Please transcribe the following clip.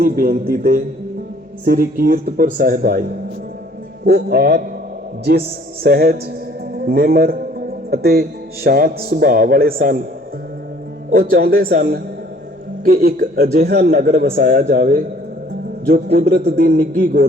دی بینتی تے سری کیرت پور صاحب آئے۔ اوہ آپ جس سہج، نمر اتے شانت سبھاء والے سن، اوہ چاہندے سن کہ اک اجیہا نگر وسایا جاوے جو قدرت دی نگھی گود۔